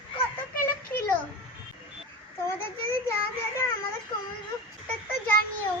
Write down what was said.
কত কিলো ছিল? তোমাদের যদি জানা থাকে আমাদের কমেন্ট বক্সে তো জানিও।